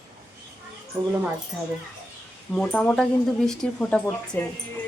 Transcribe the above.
ওগুলো মাজতে হবে। মোটা মোটা কিন্তু বৃষ্টির ফোঁটা পড়ছে।